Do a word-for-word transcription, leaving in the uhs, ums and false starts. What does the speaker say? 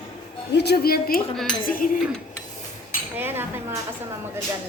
YouTube yan, te? Sige na. Ayan, aking mga kasama magaganda.